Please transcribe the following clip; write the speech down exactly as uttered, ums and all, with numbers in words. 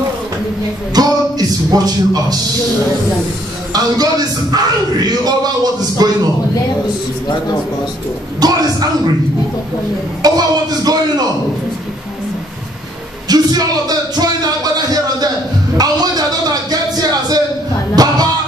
God is watching us. And God is angry over what is going on. God is angry over what is going on. You see all of them throwing agbada here and there. And when their daughter gets here and say, Baba,